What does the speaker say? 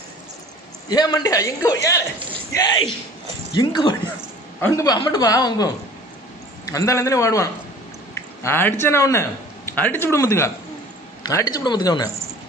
ஏன் மண்டியா எங்க? ஏய் எங்க வாடு? அங்க போ, அம்மட்டு போ, அங்க போ. அந்த லேந்துலே வாடுவான். அடிச்சனா உன்னை அடிச்சு விட முத்துக்கா, அடிச்சு விட முத்துக்கா உன்னை.